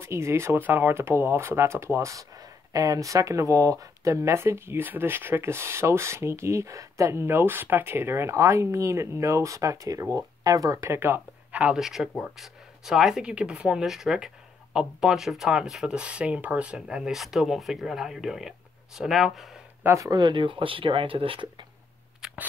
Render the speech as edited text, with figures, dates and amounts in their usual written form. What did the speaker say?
It's easy, so it's not hard to pull off, so that's a plus. And second of all, the method used for this trick is so sneaky that no spectator, and I mean no spectator, will ever pick up how this trick works. So I think you can perform this trick a bunch of times for the same person, and they still won't figure out how you're doing it. So now, that's what we're going to do. Let's just get right into this trick.